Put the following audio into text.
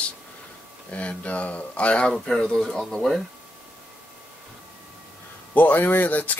And I have a pair of those on the way. Well, anyway, let's